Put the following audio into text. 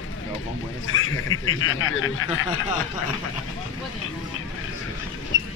Galvão Bueno se no Peru.